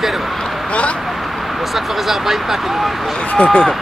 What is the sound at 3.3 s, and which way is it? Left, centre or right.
Speech, left.